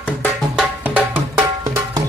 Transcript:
(no speech)